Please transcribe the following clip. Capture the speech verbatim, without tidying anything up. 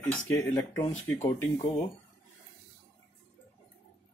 इसके इलेक्ट्रॉन्स की कोटिंग को वो।